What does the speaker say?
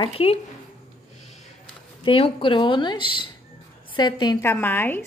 Aqui tem o Cronos 70 mais.